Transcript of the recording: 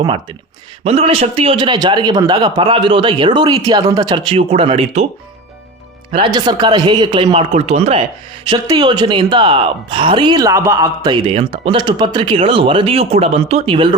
ಮಾಡ್ತೀನಿ. ಬಂಧುಗಳೇ, ಶಕ್ತಿ ಯೋಜನೆ ಜಾರಿಗೆ ಬಂದಾಗ ಪರ ವಿರೋಧ ಎರಡೂ ರೀತಿಯಾದಂಥ ಚರ್ಚೆಯೂ ಕೂಡ ನಡೀತು. ರಾಜ್ಯ ಸರ್ಕಾರ ಹೇಗೆ ಕ್ಲೈಮ್ ಮಾಡ್ಕೊಳ್ತು ಅಂದರೆ, ಶಕ್ತಿ ಯೋಜನೆಯಿಂದ ಭಾರೀ ಲಾಭ ಆಗ್ತಾ ಇದೆ ಅಂತ ಒಂದಷ್ಟು ಪತ್ರಿಕೆಗಳಲ್ಲಿ ವರದಿಯೂ ಕೂಡ ಬಂತು. ನೀವೆಲ್ಲರೂ.